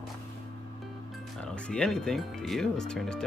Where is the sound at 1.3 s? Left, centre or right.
Centre.